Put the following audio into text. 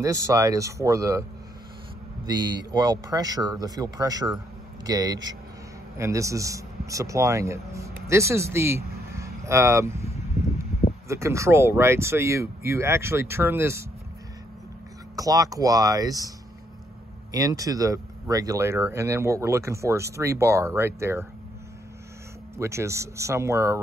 This side is for the oil pressure, the fuel pressure gauge, and this is supplying it. This is the control, right? So you actually turn this clockwise into the regulator, and then what we're looking for is 3 bar right there, which is somewhere